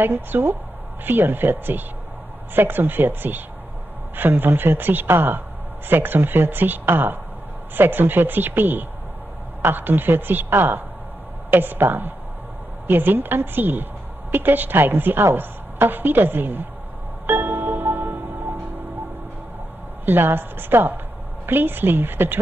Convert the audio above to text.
Zu 44, 46, 45a, 46a, 46b, 48a, S-Bahn. Wir sind am Ziel. Bitte steigen Sie aus. Auf Wiedersehen. Last stop. Please leave the train.